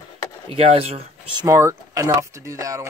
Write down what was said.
You guys are smart enough to do that on.